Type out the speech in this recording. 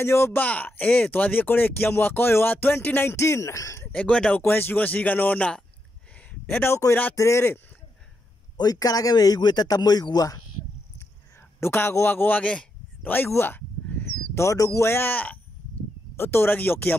Nyũmba twathiĩ kũrĩkia mwaka ũyũ wa 2019, nĩngwenda gũkũhe ciugo cigana ũna. Ndĩrenda gũkwĩra atĩrĩrĩ, ũikarage wĩiguĩte ta mũigua, ndũkagũagũage, nĩwaigua? Tondũ guoya ũtũragio kĩa.